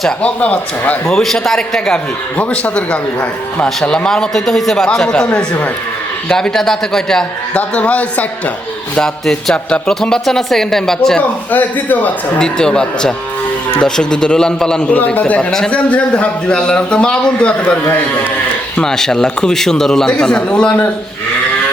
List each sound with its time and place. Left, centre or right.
0.2 s a man's voice: left
1.0 s a man's voice: centre
2.4 s a man's voice: left; by 4.9 s centre
5.0 s a man's voice: centre
7.5 s a man's voice: left
9.0 s a man's voice: centre
12.4 s a man's voice: centre
14.8 s a man's voice: left
18.8 s a man's voice: centre